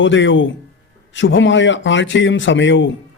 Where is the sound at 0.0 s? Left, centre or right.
Left.